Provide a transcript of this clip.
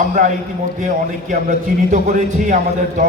আমরা ইতিমধ্যে অনেককে আমরা চিহ্নিত করেছি আমাদের দল।